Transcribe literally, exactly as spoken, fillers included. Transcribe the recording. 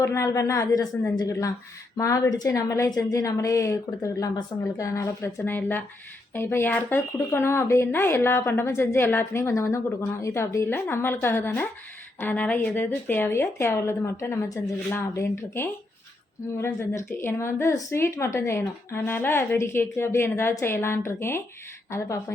ஒரு நாள் வேணால் அதிரசம் செஞ்சுக்கிடலாம். மாவு இடித்து நம்மளே செஞ்சு நம்மளே கொடுத்துக்கிடலாம் பசங்களுக்கு. அதனால் பிரச்சனை இல்லை. இப்போ யாருக்காவது கொடுக்கணும் அப்படின்னா எல்லா பண்டமும் செஞ்சு எல்லாத்துலேயும் கொஞ்சம் கொஞ்சம் கொடுக்கணும். இது அப்படி இல்லை, நம்மளுக்காக தானே. அதனால் எது எது தேவையோ தேவையுள்ளது மட்டும் நம்ம செஞ்சுக்கிடலாம் அப்படின்ட்டு இருக்கேன். இவ்வளோ செஞ்சுருக்கு. எனக்கு வந்து ஸ்வீட் மட்டும் செய்யணும். அதனால் வெடி கேக்கு அப்படி ஏதாவது செய்யலான்ட்டு இருக்கேன். அதை பார்ப்போம்.